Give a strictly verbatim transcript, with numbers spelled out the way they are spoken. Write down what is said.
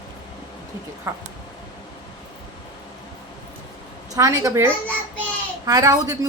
ठीक आहे, खा. छान आहे का भेळ? हा, राहू देत मी.